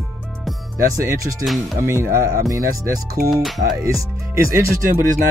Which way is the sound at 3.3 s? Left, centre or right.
Centre.